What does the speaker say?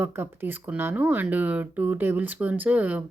ఒక కప్పు తీసుకున్నాను. And 2 table spoons.